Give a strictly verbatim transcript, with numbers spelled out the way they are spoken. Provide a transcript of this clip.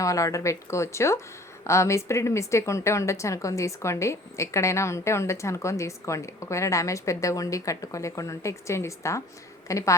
వాళ్ళు ఆర్డర్ పెట్టుకోవచ్చు. Misprint mistake ఉంటే ఉండొచ్చు అనుకొని తీసుకోండి. ఎక్కడైనా ఉంటే ఉండొచ్చు అనుకొని తీసుకోండి. ఒకవేళ డ్యామేజ్ పెద్దగా ఉండి కట్టుకోలేకుండా ఉంటే ఎక్స్చేంజ్ ఇస్తా. కానీ.